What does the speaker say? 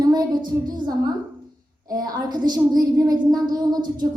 Sinemaya götürdüğü zaman arkadaşım bu dili bilmediğinden dolayı ona Türkçe.